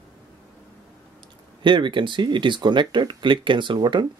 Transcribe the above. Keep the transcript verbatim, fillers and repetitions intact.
Here we can see it is connected. Click cancel button.